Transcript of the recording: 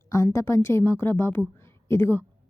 అంత పని చేయమాకురా బాబు. ఇదిగో.